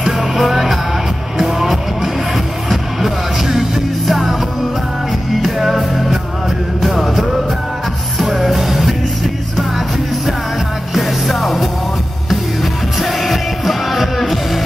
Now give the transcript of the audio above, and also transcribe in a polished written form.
But I won't. The truth is I'm a liar, not another lie, I swear. This is my design, I guess I want you. Take me by the